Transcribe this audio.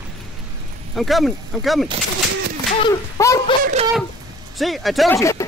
I'm coming. I'm coming. See, I told you.